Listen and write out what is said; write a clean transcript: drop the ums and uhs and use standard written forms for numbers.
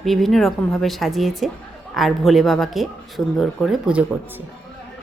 বিভিন্ন রকমভাবে সাজিয়েছে আর ভোলে বাবাকে সুন্দর করে পুজো করছে।